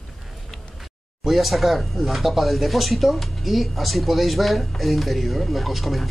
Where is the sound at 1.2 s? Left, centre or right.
Centre.